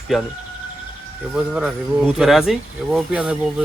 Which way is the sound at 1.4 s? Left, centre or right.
Centre.